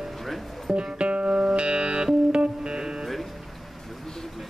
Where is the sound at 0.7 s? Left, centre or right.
Right.